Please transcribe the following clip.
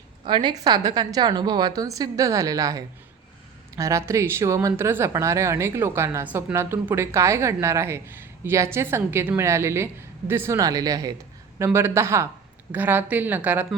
अनेक साधकांच्या अनुभवातून सिद्ध झालेला आहे. रात्री शिवमंत्र जपणाऱ्या अनेक लोकांना स्वप्नातून पुढे काय घडणार आहे याचे संकेत मिळालेले दिसून आलेले आहेत. नंबर 10, घरातील नकारात्मक.